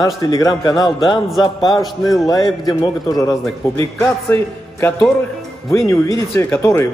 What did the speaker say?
Наш телеграм-канал Дан Запашный Лайв, где много тоже разных публикаций, которых вы не увидите, которые